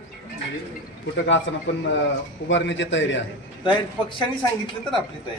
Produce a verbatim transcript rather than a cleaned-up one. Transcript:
म्हणजे कुठं का असताना पण अं, उभारण्याची तयारी आहे. तयार पक्षाने सांगितलं तर आपली तयारी.